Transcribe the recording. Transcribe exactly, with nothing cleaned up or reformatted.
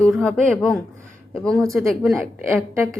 দূর হবে এবং এবং হচ্ছে দেখবেন একটা।